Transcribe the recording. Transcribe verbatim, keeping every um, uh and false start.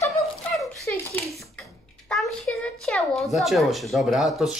To był ten przycisk. Tam się zacięło. Zacięło się, dobra. To.